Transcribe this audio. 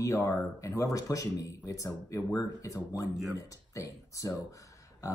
We are, and whoever's pushing me, it's a one unit thing. So.